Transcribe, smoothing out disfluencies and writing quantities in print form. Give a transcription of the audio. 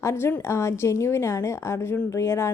Arjun ജെന്യുവിനാണ്, Arjun real ആണ്.